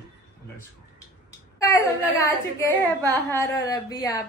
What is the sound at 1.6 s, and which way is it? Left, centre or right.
A woman's voice, centre.